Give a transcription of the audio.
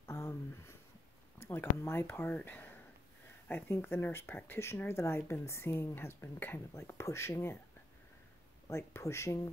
Like on my part, I think the nurse practitioner that I've been seeing has been kind of like pushing it, like pushing.